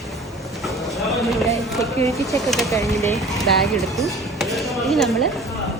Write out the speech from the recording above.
നമ്മളിവിടെ സെക്യൂരിറ്റി ചെക്കൊക്കെ കഴിഞ്ഞിട്ട് ബാഗ് എടുത്തു. ഇനി നമ്മൾ